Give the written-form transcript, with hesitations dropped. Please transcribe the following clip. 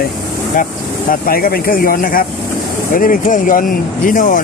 ครับถัดไปก็เป็นเครื่องยนต์นะครับ ตัวนี้เป็นเครื่องยนต์ฮีโน่